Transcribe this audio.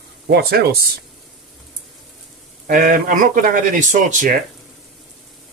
What else? I'm not going to add any salt yet.